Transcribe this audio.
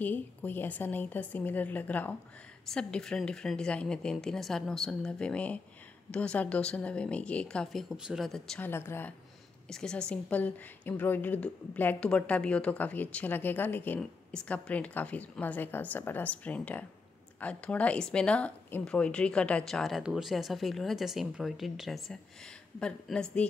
ये कोई ऐसा नहीं था सिमिलर लग रहा हो, सब different different design में 3990 में, 2290 में। ये काफ़ी खूबसूरत अच्छा लग रहा है। इसके साथ simple embroidered black दुपट्टा भी हो तो काफ़ी अच्छा लगेगा, लेकिन इसका प्रिंट काफ़ी मज़े का ज़बरदस्त प्रिंट है। आज थोड़ा इसमें ना एम्ब्रॉयडरी का टच आ रहा है, दूर से ऐसा फील हो रहा है जैसे एम्ब्रॉयडरी ड्रेस है, पर नज़दीक।